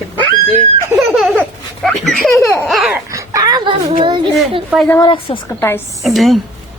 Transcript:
পায়জামা রাখছিস কাটাইস।